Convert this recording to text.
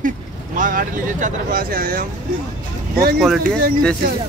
माँ गाड़ी लीजिए, चतरपुरा से आए हम। बहुत क्वालिटी है देसी।